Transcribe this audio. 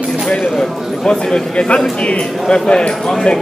Incredible. Impossible to get it. Perfect.